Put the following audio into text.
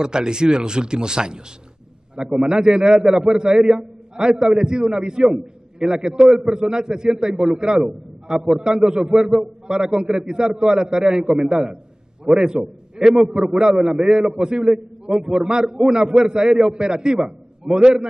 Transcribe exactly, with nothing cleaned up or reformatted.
Fortalecido en los últimos años. La Comandancia General de la Fuerza Aérea ha establecido una visión en la que todo el personal se sienta involucrado, aportando su esfuerzo para concretizar todas las tareas encomendadas. Por eso, hemos procurado en la medida de lo posible conformar una Fuerza Aérea operativa, moderna.